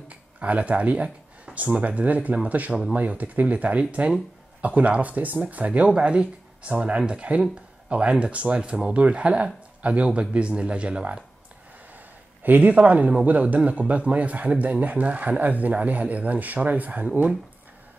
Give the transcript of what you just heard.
على تعليقك، ثم بعد ذلك لما تشرب المية وتكتب لي تعليق تاني أكون عرفت اسمك فأجاوب عليك، سواء عندك حلم أو عندك سؤال في موضوع الحلقة أجاوبك بإذن الله جل وعلا. هي دي طبعا اللي موجودة قدامنا كوباية مية، فهنبدأ إن إحنا هنأذن عليها الأذان الشرعي، فهنقول.